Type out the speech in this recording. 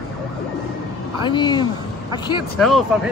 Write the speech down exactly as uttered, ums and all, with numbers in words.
I mean, I can't tell if I'm hitting.